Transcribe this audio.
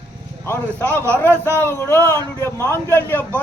அவனுக்கு வர்ற சாவு கூட அவனுடைய மாங்கல்ய.